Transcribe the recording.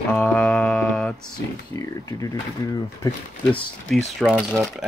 Let's see here. Pick these straws up.